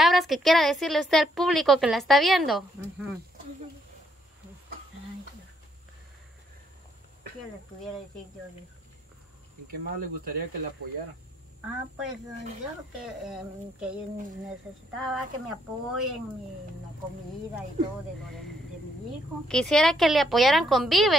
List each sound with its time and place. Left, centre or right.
0.0 s a woman's voice: centre
9.7 s speech: right
13.0 s a woman's voice: centre
15.0 s a woman's voice: centre
19.4 s a woman's voice: centre